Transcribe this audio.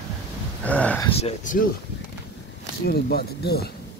Set two. See what it's about to do.